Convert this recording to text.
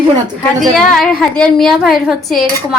হাদিয়া আর হাদিয়ার মিয়া ভাইয়ের হচ্ছে এরকম।